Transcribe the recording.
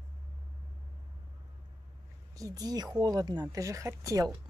Иди холодно, ты же хотел.